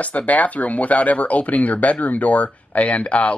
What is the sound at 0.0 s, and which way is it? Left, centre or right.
Speech, left.